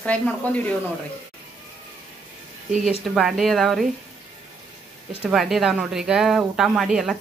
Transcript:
Subscribe ಮಾಡ್ಕೊಂಡು video ನೋಡ್ರಿ. ಈಗ ಎಷ್ಟು ಬಾಂಡೆ ಅದಾವ್ರಿ, ಎಷ್ಟು ಬಾಂಡೆ ಅದಾವ ನೋಡ್ರಿ. ಈಗ ಊಟ ಮಾಡಿ ಎಲ್ಲ.